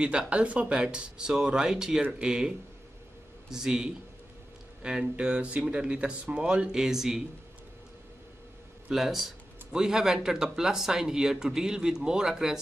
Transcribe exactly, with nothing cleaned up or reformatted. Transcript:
The alphabets. So write here A, Z, and uh, similarly the small a z plus. We have entered the plus sign here to deal with more occurrences.